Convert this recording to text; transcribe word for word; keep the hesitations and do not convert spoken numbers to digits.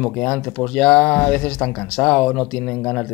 Que antes, pues ya a veces están cansados, no tienen ganas de.